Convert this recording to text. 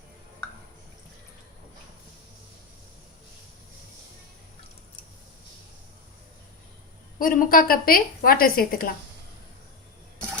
ஒரு 3/4 cup water சேர்த்துக்கலாம்.